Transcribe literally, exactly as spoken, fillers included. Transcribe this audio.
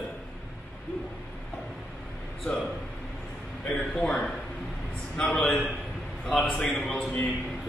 So, got your corn. It's not really the hottest thing in the world to me.